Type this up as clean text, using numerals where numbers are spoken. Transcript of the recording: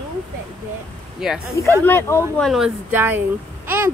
Fitbit. Yes. Because my old one was dying. And